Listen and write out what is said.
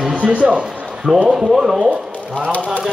新秀罗国龙。好，大家。